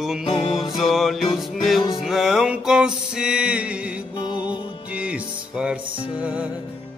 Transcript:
Nos olhos meus não consigo disfarçar.